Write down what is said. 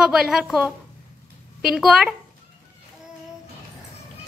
બોલ હરખો. Pin code.